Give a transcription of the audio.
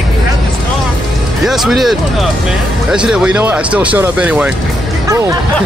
Yes, we did. Yes, you did. Well, you know what? I still showed up anyway. Boom.